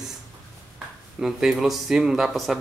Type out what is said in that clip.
Não tem velocímetro, não dá pra saber.